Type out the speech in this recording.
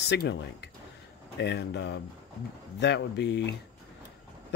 Signalink, and that would be.